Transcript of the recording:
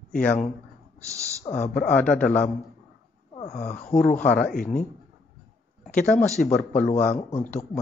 yang berada dalam huru hara ini, kita masih berpeluang untuk.